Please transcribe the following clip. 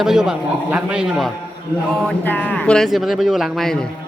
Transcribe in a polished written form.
มาอยู่บ้านหลังไม้นี่บ่ โอจ้า ผู้ใดสิมาได้มาอยู่หลังไม้นี่